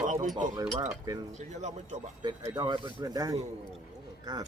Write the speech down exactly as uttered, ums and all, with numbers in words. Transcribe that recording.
ต้องบอกเลยว่าเป็น ไอ้เหี้ยเราไม่จบอ่ะ เป็นไอดอลให้เพื่อนๆได้ โอ้โหกล้า